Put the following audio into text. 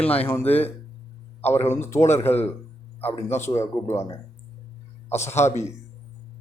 நாயகம் வந்து அவர்கள் வந்து தோழர்கள் அப்படின்னு தான் கூப்பிடுவாங்க. அஸ்ஹாபி.